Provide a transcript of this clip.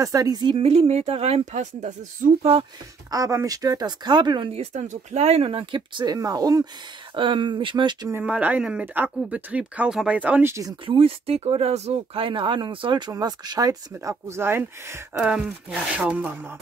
Dass da die 7 mm reinpassen, das ist super. Aber mich stört das Kabel und die ist dann so klein und dann kippt sie immer um. Ich möchte mir mal eine mit Akkubetrieb kaufen, aber jetzt auch nicht diesen Clue-Stick oder so. Keine Ahnung, es soll schon was Gescheites mit Akku sein. Ja, schauen wir mal.